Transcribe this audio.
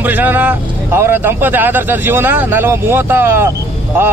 ಅಂಬರೀಷಣ್ಣ ಅವರ ದಂಪತಿ ಆದರ್ಶ ಜೀವನ 30.